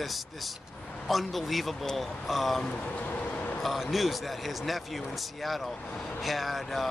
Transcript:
This unbelievable news that his nephew in Seattle had.